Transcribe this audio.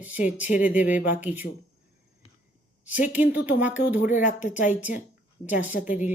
সে ছেড়ে দেবে বা কিছু। সে কিন্তু তোমাকেও ধরে রাখতে চাইছে, যার সাথে।